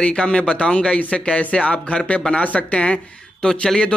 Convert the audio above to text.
तरीका मैं बताऊंगा इसे कैसे आप घर पे बना सकते हैं। तो चलिए।